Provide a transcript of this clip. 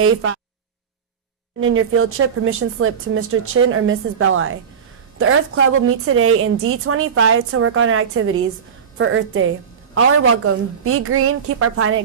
A5. In your field trip permission slip to Mr. Chin or Mrs. Belli. The Earth Club will meet today in D25 to work on our activities for Earth Day. All are welcome. Be green, keep our planet.